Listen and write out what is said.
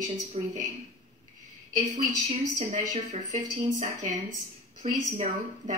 Patient's breathing. If we choose to measure for 15 seconds, please note that